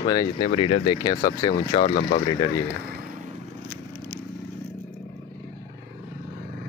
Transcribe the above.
मैंने जितने ब्रीडर देखे हैं सबसे ऊंचा और लंबा ब्रीडर ये है।